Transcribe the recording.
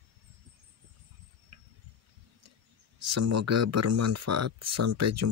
Semoga bermanfaat. Sampai jumpa.